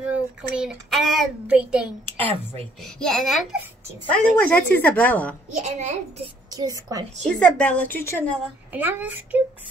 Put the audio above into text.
We'll clean everything. Everything. Yeah, and I have this cute By the way, that's Isabella. Yeah, and I have this cute scrunchie. Isabella Cuccinella. And I have this cute.